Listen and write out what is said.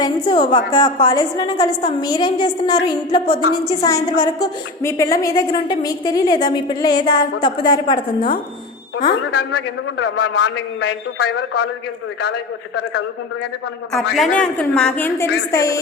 Friends ఒక కాలేజీలోనే కలుస్తాం. మీరేం చేస్తున్నారు ఇంట్లో పొద్దున్నుంచి సాయంత్రం వరకు? మీ పిల్ల మీ దగ్గర ఉంటే మీకు తెలియలేదా మీ పిల్ల ఏ తప్పుదారి పడుతుందో? పొద్దున్న కానీ నాకు ఎందుకు ఉంటుంది అమ్మా, మార్నింగ్ 9 to 5 వరకు కాలేజీకి వెళ్తుంది. కాలేజీకి వచ్చి సరే చదువుకుంటుంది కానీ పనుకుంటుంది. అట్లానే అంకుల్, మాకేం తెలుస్తాయి?